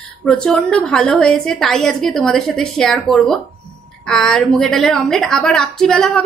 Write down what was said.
প্রচণ্ড ভালো হয়েছে, তাই আজকে তোমাদের সাথে শেয়ার করব। আর মুগের ডালের অমলেট আবার রাত্রিবেলা হবে।